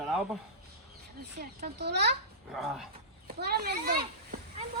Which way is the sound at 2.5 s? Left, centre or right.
Centre.